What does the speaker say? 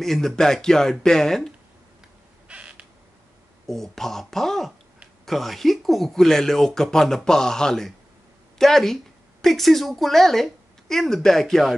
In the backyard band. ʻO Pāpā ka hiku ʻukulele o ka pana pā hale. Daddy picks his ukulele in the backyard.